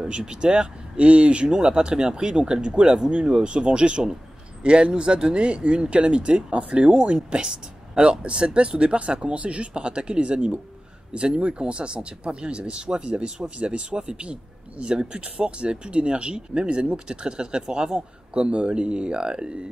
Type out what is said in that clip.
Jupiter, et Junon l'a pas très bien pris, donc du coup elle a voulu se venger sur nous. Et elle nous a donné une calamité, un fléau, une peste. Alors cette peste au départ ça a commencé juste par attaquer les animaux. Les animaux ils commençaient à se sentir pas bien, ils avaient soif, ils avaient soif, ils avaient soif, et puis ils avaient plus de force, ils avaient plus d'énergie. Même les animaux qui étaient très très très forts avant, comme les